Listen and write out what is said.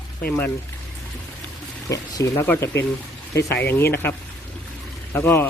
ไม่มัน เนี่ยฉีดแล้วก็จะเป็นใสๆอย่างนี้นะครับ แล้วก็